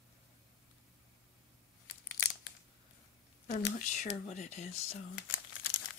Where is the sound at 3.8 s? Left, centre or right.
Left.